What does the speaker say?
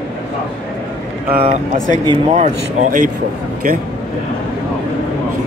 I think in March or April, okay?